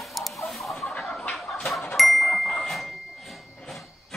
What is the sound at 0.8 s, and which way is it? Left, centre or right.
Chicken, centre.